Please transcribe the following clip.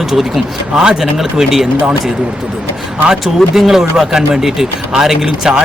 ചോദിക്കും, ആ ജനങ്ങൾക്ക് വേണ്ടി എന്താണ് ചെയ്തു കൊടുത്തതെന്ന്. ആ ചോദ്യങ്ങൾ ഒഴിവാക്കാൻ വേണ്ടിയിട്ട് ആരെങ്കിലും ചാടി